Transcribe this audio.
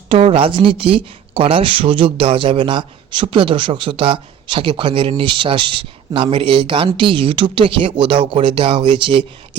রাজনীতি করার সুযোগ দেওয়া যাবে না। সুপ্রিয় দর্শক শ্রোতা, শাকিব খানের নিঃশ্বাস নামের এই গানটি ইউটিউব থেকে উধাও করে দেওয়া হয়েছে।